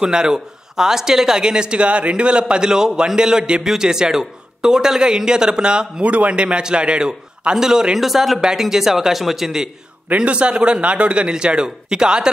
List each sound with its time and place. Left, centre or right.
0.0 s a man's voice: centre
6.0 s speech: right; by 8.0 s centre
8.0 s a man's voice: centre
10.1 s speech: right